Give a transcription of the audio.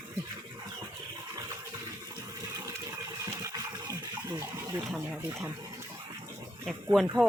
ดูทำค่ะดูทำ อยากกวนพ่อ